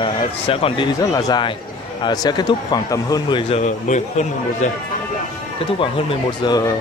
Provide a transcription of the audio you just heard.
Sẽ còn đi rất là dài, sẽ kết thúc khoảng tầm hơn 10 giờ, hơn 11 giờ. Kết thúc khoảng hơn 11 giờ.